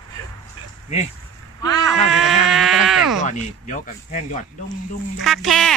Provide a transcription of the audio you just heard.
นี่ ว้าว ข้าวเดียวกันนะ มันกำลังแตกยอดนี่ เดี๋ยวกับแทงยอดดงดงดง คักแท้